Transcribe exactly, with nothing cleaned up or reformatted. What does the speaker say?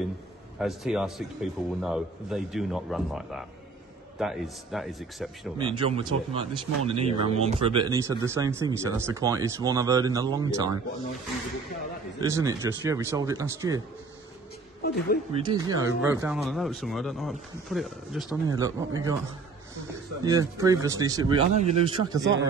As T R six people will know, they do not run like that. That is, that is exceptional. Me and John were talking yeah. about this morning. He ran yeah, yeah, one for a bit and he said the same thing. He said that's the quietest one I've heard in a long yeah. time. What a nice usable car that is, isn't, isn't it just? Yeah, we sold it last year. Oh, did we? We did, yeah. I wrote down on a note somewhere. I don't know. I put it just on here. Look what we got. Yeah, previously, we, I know you lose track. I thought yeah.